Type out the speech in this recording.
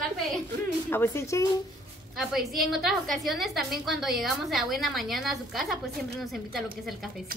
Ah, pues sí, chiqui. Ah, pues sí, en otras ocasiones también cuando llegamos a buena mañana a su casa, pues siempre nos invita a lo que es el cafecito.